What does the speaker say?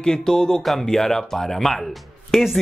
Que todo cambiara para mal. Es